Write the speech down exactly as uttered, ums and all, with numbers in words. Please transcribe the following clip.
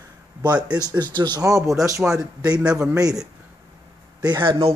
But it's, it's just horrible. That's why they never made it. They had no